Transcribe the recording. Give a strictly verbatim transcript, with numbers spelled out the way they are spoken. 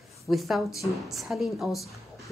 Without you telling us.